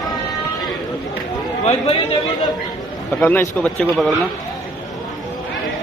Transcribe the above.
पकड़ना इसको, बच्चे को पकड़ना।